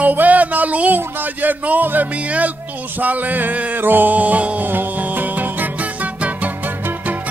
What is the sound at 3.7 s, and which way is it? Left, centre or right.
Music, right.